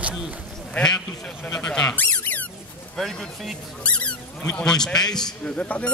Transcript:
Reto metacarpo. Very good feet. Muito bons pés.